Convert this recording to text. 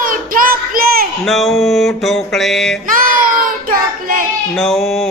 ठोकले. नऊ ठोकळे. नऊ ठोकले. नऊ.